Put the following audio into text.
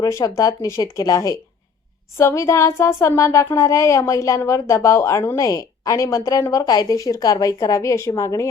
शब्दात निषेध केला आहे. संविधानाचा सन्मान राखणाऱ्या या महिलांवर दबाव आणू नये आणि मंत्र्यांवर कायदेशीर कारवाई करावी, अशी मागणी.